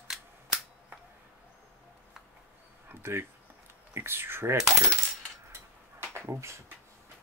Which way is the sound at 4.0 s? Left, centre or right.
Right.